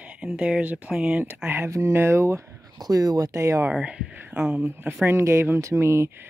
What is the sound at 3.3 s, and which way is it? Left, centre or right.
Speech, right.